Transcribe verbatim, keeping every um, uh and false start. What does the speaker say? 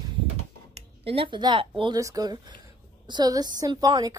Enough of that. We'll just go. So this symphonic.